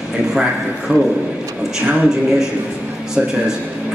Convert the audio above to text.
And crack the code of challenging issues such as